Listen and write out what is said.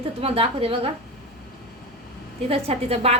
इथं तुम्हाला दाखवते बघा, तिथं छातीचा 12.